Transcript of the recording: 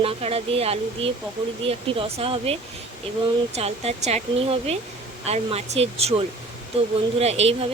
নাকাড়া দিয়ে, আলু দিয়ে, পকোড়ি দিয়ে একটি রসা হবে এবং চালতার চাটনি হবে আর মাছের ঝোল। তো বন্ধুরা, এইভাবে।